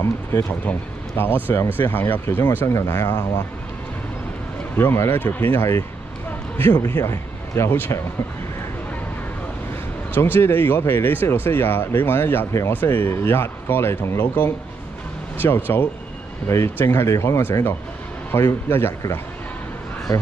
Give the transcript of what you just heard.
幾頭痛。嗱，我嘗試行入其中個商場睇下，好嘛？如果唔係咧，條片又係呢條片又好長。總之你如果譬如你星期六、星期日，你揾一日，譬如我星期日過嚟同老公朝頭早嚟，淨係嚟海岸城呢度，可以一日㗎啦。去。